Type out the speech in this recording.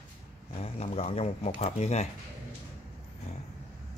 Đó, nằm gọn trong một hộp như thế này. Đó.